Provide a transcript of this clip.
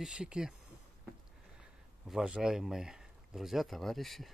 Подписчики, уважаемые друзья, товарищи.